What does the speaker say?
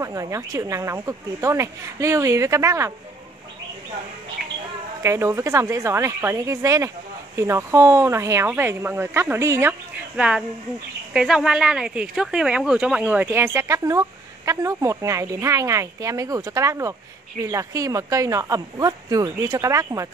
Mọi người nhá, chịu nắng nóng cực kỳ tốt này. Lưu ý với các bác là đối với cái dòng rễ gió này, có những cái rễ này thì nó khô, nó héo về thì mọi người cắt nó đi nhá. Và cái dòng hoa lan này thì trước khi mà em gửi cho mọi người thì em sẽ cắt nước một ngày đến 2 ngày thì em mới gửi cho các bác được. Vì là khi mà cây nó ẩm ướt gửi đi cho các bác mà.